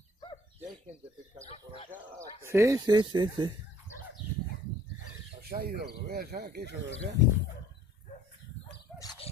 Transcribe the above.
Y hay gente pescando por acá. Sí. Allá hay dos, ¿ves allá? Aquello de allá.